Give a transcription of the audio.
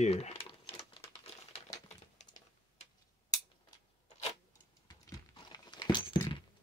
Here.